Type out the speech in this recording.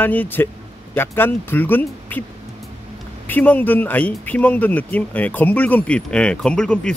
약간 붉은 피멍든 아이, 피멍든 느낌, 예, 검붉은 빛, 예, 검붉은 빛.